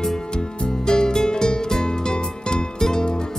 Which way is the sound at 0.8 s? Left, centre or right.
Left.